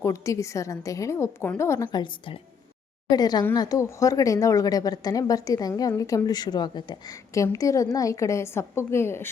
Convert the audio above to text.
ಕೊಡ್ತೀವಿ ಸರ್ ಅಂತ ಹೇಳಿ ಒಪ್ಕೊಂಡು ಅವ್ರನ್ನ ಕಳಿಸ್ತಾಳೆ. ಈ ಕಡೆ ರಂಗನಾಥು ಹೊರಗಡೆಯಿಂದ ಒಳಗಡೆ ಬರ್ತಾನೆ. ಬರ್ತಿದ್ದಂಗೆ ಅವನಿಗೆ ಕೆಮ್ಮಲು ಶುರು ಆಗುತ್ತೆ. ಕೆಮ್ತಿರೋದನ್ನ ಈ ಕಡೆ ಸಪ್ಪಗೆ.